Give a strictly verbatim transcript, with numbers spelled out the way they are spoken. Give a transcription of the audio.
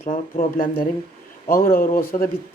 Problemlerim ağır ağır olsa da bitti.